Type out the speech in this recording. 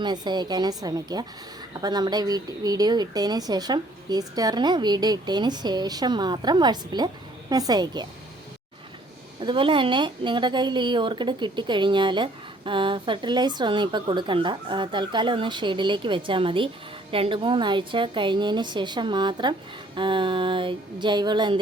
Message അയക്കാനും ശ്രമിക്കുക. അപ്പോൾ നമ്മുടെ വീഡിയോ ഇട്ടതിന് ശേഷം, ഈസ്റ്ററിന് വീഡിയോ ഇട്ടതിന് ശേഷം മാത്രം വാട്സപ്പിൽ മെസ്സേജ് അയക്കുക. അതുപോലെ തന്നെ നിങ്ങളുടെ കയ്യിൽ ഈ ഓർക്കിഡ് കിട്ടിക്കഴിഞ്ഞാൽ ഫെർട്ടിലൈസർ ഒന്നും ഇപ്പോൾ കൊടുക്കണ്ട. തൽക്കാലം ഒന്ന് ഷെയ്ഡിലേക്ക് വെച്ചാൽ മതി. 2-3 ആഴ്ച കഴിഞ്ഞതിന് ശേഷം മാത്രം ജൈവവളം.